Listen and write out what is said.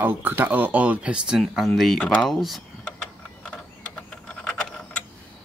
I'll cut out all the piston and the valves.